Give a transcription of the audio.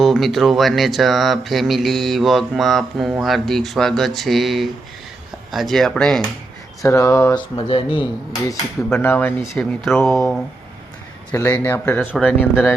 મિત્રો, વાનેચા ફેમિલી વોગમાં આપનું હાર્દિક સ્વાગત છે. આજે આપણે સરસ મજાની રેસીપી બનાવવાની છે મિત્રો, જે લઈને આપણે રસોડાની અંદર.